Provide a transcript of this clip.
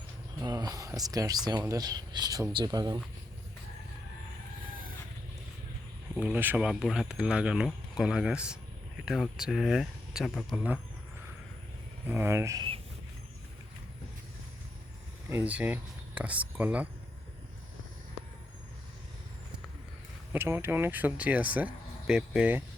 আজকে আসছি আমাদের সবজি বাগান। এগুলো সব আব্বুর হাতে লাগানো কলা গাছ। এটা হচ্ছে চাপা কলা, আর এই যে কাঁচকলা। মোটামুটি অনেক সবজি আছে, পেঁপে।